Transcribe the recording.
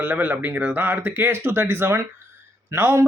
Level அப்படிங்கிறது தான். அடுத்து KS 237 November.